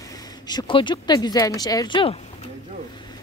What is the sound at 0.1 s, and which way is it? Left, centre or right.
Speech, centre.